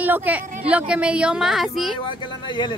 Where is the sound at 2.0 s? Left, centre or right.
Centre.